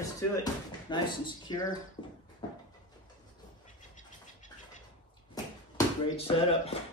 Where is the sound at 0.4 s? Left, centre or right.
Centre.